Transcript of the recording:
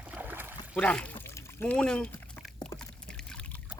พู้นน่ะ หมู่หนึ่ง